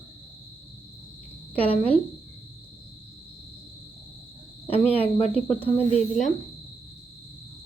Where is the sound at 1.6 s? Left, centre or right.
Centre.